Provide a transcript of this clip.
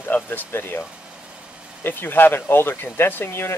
Of this video. If you have an older condensing unit,